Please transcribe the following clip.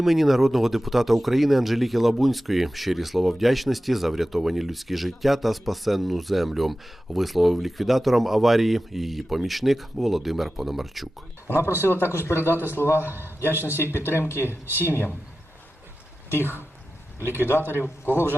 Імені народного депутата України Анжеліки Лабунської щирі слова вдячності за врятовані людські життя та спасенну землю висловив ліквідаторам аварії її помічник Володимир Пономарчук. Вона просила також передати слова вдячності і підтримки сім'ям тих ліквідаторів, кого вже